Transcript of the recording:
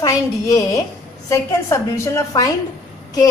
Find A, second சப்டிவிஷனில் find K.